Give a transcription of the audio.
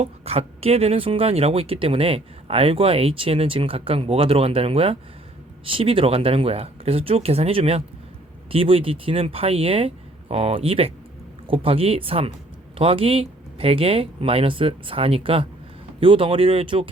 같게 되는 순간이라고 했기 때문에 R과 H에는 지금 각각 뭐가 들어간다는 거야? 10이 들어간다는 거야. 그래서 쭉 계산해주면 dVdt는 파이에 200 곱하기 3 더하기 100에 마이너스 4니까 요 덩어리를 쭉.